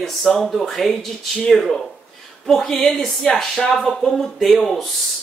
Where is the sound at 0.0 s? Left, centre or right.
Centre.